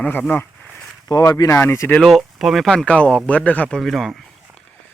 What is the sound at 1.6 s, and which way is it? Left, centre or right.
Speech, left.